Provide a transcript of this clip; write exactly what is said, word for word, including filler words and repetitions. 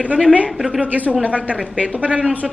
Perdóneme, pero creo que eso es una falta de respeto para nosotros.